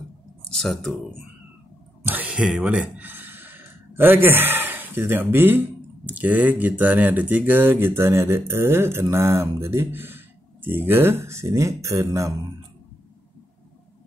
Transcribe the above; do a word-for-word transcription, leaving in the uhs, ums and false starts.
satu. Okey, boleh. Okey, kita tengok B. Okey, gitar ni ada tiga, gitar ni ada E, enam. Jadi tiga, sini enam.